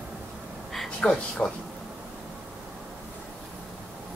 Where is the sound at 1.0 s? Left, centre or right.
Centre.